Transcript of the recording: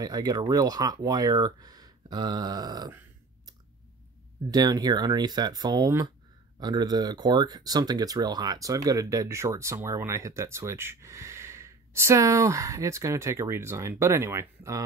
I get a real hot wire down here underneath that foam, under the Quarq. Something gets real hot. So I've got a dead short somewhere when I hit that switch. So it's going to take a redesign. But anyway,